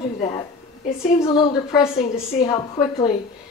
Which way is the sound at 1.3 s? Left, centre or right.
Centre.